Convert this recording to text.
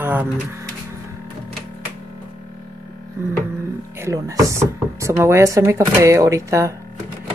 El lunes. So me voy a hacer mi café ahorita.